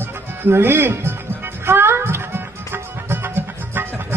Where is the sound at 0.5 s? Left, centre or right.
Right.